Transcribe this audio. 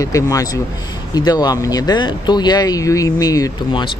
Этой мазью и дала мне, да, то я ее имею, эту мазь.